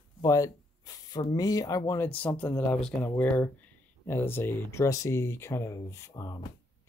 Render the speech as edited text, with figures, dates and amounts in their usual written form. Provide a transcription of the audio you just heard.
But for me, I wanted something that I was going to wear as a dressy kind of